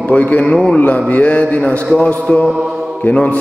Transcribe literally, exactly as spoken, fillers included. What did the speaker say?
Poiché nulla vi è di nascosto che non